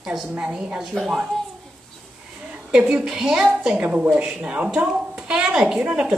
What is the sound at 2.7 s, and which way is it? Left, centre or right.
Speech, centre.